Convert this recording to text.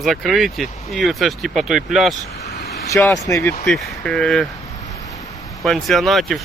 Закриті. І оце ж типа той пляж частный від тих пансіонатів.